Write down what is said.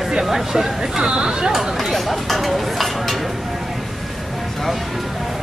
See a lot of shit. I see a lot of.